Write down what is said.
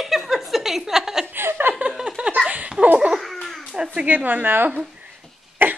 For saying that. That's a good one, though.